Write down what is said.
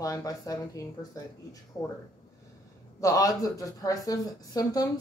By 17% each quarter. The odds of depressive symptoms.